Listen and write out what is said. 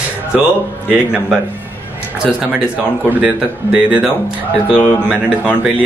सो एक नंबर। सो इसका मैं डिस्काउंट कोड दे देता हूँ, इसको मैंने डिस्काउंट पे लिया।